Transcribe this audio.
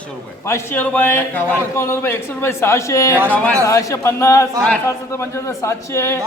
500 रुपये, 51 रुपये, 61 रुपये, 600, 650, 60, 70, 75, 700.